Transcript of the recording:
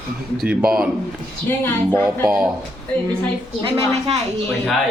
ที่บ้าน นี่ไง มอปอ เอ้ยไม่ใช่ ไม่ใช่ ไม่ใช่